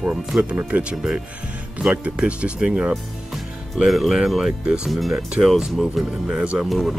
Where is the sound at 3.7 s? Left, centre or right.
Centre.